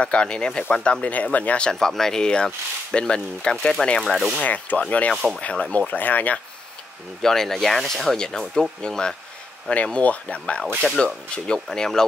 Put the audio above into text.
Cần thì anh em hãy quan tâm liên hệ với mình nha. Sản phẩm này thì bên mình cam kết với anh em là đúng hàng chuẩn cho anh em, không phải hàng loại 1 loại 2 nha. Do này là giá nó sẽ hơi nhỉnh hơn một chút, nhưng mà anh em mua đảm bảo cái chất lượng sử dụng anh em lâu.